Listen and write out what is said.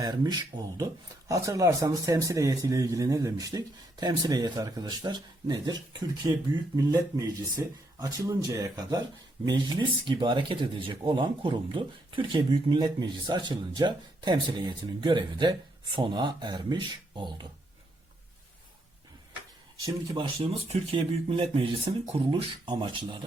Ermiş oldu. Hatırlarsanız temsil heyeti ile ilgili ne demiştik? Temsil heyeti arkadaşlar nedir? Türkiye Büyük Millet Meclisi açılıncaya kadar meclis gibi hareket edecek olan kurumdu. Türkiye Büyük Millet Meclisi açılınca temsil heyetinin görevi de sona ermiş oldu. Şimdiki başlığımız Türkiye Büyük Millet Meclisi'nin kuruluş amaçları.